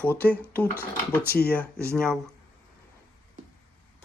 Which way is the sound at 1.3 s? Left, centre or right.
Left.